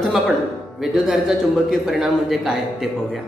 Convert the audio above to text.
प्रथम आपण विद्युतधारेचा चुंबकीय परिणाम म्हणजे काय ते पाहूया.